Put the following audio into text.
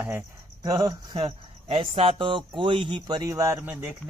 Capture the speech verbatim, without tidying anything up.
है। तो ऐसा तो कोई ही परिवार में देखने।